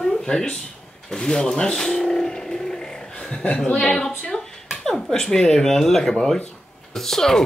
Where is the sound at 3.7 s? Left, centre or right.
Centre.